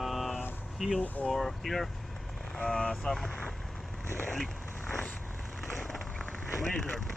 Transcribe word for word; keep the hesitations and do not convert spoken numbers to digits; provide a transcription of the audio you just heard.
Hill or here uh, some leak. Uh, measure.